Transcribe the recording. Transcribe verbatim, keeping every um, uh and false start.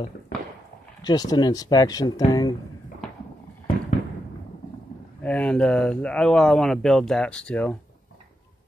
Just an inspection thing. And uh, I, well, I want to build that still.